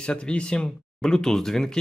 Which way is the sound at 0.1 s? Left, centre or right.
Left.